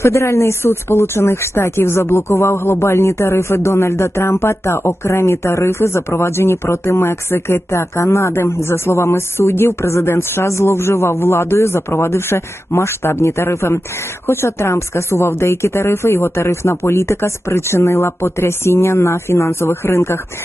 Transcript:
Федеральний суд Сполучених Штатів заблокував глобальні тарифи Дональда Трампа та окремі тарифи, запроваджені проти Мексики та Канади. За словами суддів, президент США зловживав владою, запровадивши масштабні тарифи. Хоча Трамп скасував деякі тарифи, його тарифна політика спричинила потрясіння на фінансових ринках.